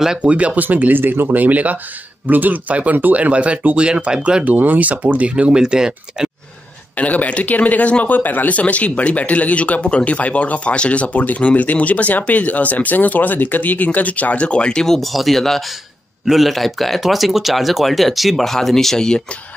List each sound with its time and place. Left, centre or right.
0.2 s speech: right
0.6 s speech: right
1.0 s speech: right
1.3 s speech: right
4.5 s speech: right
5.5 s speech: centre
7.0 s speech: left
8.5 s speech: left; by 15.0 s centre
15.0 s speech: centre
18.9 s speech: centre